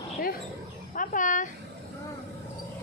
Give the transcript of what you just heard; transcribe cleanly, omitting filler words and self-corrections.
ಪಾಪ.